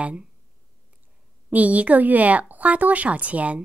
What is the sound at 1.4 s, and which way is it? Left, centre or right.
A woman's voice, right.